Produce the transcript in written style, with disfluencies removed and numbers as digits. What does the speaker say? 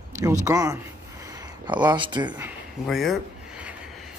It was gone. I lost it. But yep.